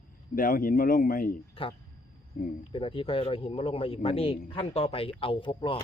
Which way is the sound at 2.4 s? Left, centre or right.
Left.